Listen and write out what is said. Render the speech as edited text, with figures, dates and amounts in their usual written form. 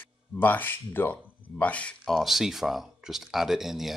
bash.bashrc file. Just add it in the